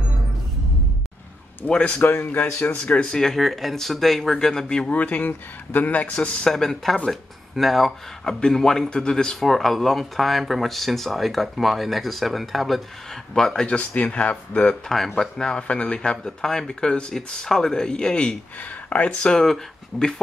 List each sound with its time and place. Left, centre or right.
1.7 s speech: left
2.8 s speech: centre
3.2 s speech: centre
4.9 s speech: left
6.4 s speech: centre
13.3 s speech: centre
13.7 s speech: left
18.6 s speech: left
19.4 s speech: centre